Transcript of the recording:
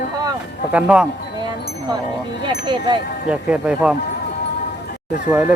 ห้อง ประกันน้อง แมนขอดีๆแยกเพศไว้ แยกเพศไปพร้อม สวยๆเลย